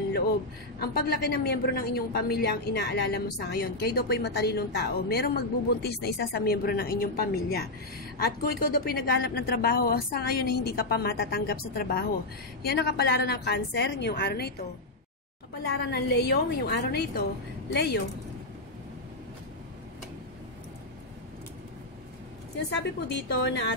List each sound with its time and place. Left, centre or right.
0.7 s a woman's voice: left
15.6 s a woman's voice: left
23.0 s a woman's voice: left